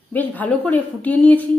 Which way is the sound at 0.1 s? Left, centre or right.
Centre.